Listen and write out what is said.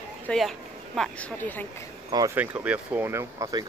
So yeah, Max, what do you think? I think it'll be a 4-0. I think.